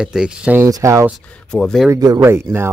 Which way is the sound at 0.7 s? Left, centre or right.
Right.